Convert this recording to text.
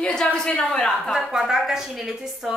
Io già mi sono innamorata. Guarda qua, taggaci nelle tue storie.